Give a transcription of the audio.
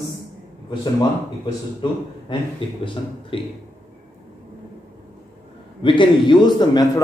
Equation 1, equation 2 and equation 3. We can use the method.